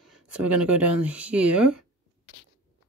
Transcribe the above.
So we're going to go down here.